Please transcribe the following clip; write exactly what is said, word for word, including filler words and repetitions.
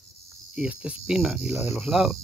Y esta espina y la de los lados.